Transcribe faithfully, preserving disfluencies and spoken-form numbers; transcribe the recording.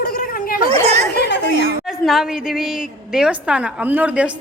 ನಾವಿದೀವಿ ದೇವಸ್ಥಾನ, ಅಮ್ನೋರ್ ದೇವಸ್ಥಾನ.